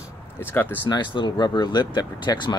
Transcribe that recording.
It's got this nice little rubber lip that protects my